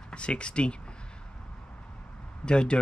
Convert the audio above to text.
60.